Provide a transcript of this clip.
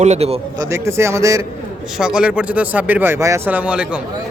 বলে দেবো। তো দেখতেছি আমাদের সকলের পরিচিত সাব্বির ভাই। ভাই আসসালামু আলাইকুম।